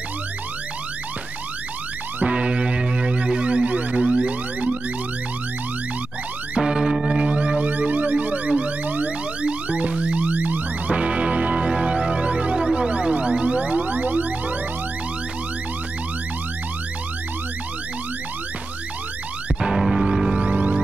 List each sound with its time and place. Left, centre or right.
2.2 s music: right
6.6 s music: centre
7.2 s siren: right
9.4 s music: right
11.0 s music: right
19.6 s music: centre
20.3 s music: right